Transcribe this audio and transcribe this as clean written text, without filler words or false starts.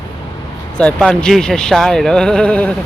Txais paj ntsig sai sai lawm.